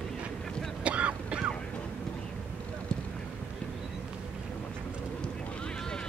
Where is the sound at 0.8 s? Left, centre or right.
Right.